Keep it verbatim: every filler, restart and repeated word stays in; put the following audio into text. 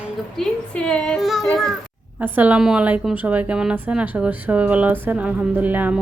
Princess. আসসালামু আলাইকুম, সবাই কেমন আছেন? আশা করছি সবাই ভালো আছেন। আলহামদুলিল্লাহ।